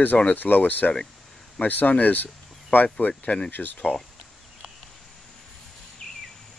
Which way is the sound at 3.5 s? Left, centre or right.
Left.